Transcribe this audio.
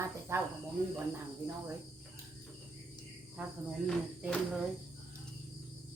แต่เช้าก็บ่มีบ่อนนั่งพี่น้องเอ้ย ทางถนนนี่เต็มเลย